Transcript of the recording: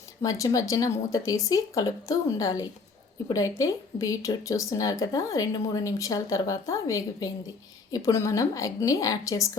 మధ్య మధ్యన మూత తీసి కలుపుతూ ఉండాలి. ఇప్పుడైతే బీట్రూట్ చూస్తున్నారు కదా, 2-3 నిమిషాల తర్వాత వేగిపోయింది. ఇప్పుడు మనం ఎగ్ని యాడ్ చేసుకోవాలి.